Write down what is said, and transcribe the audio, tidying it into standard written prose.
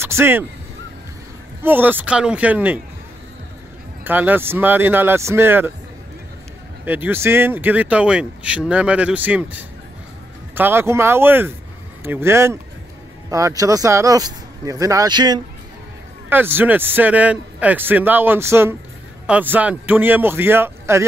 Teqsim. Mux d as-qqaren umkan-nni? Qqaren-as Marina Lasmer. I d-yusin g Tiṭṭawin, cenna mara d-usimt. Qqareɣ-akum ɛawed, iwdan, ǧǧa d aṣareft, niɣ d tinɛacin, azzun ad ssaran, ad ksin tarwa-nsen, ad ẓan ddunya mux tga, ad.